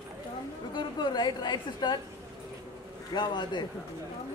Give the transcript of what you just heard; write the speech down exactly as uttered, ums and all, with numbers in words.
रुको रुको, right right से स्टार्ट। क्या बात है।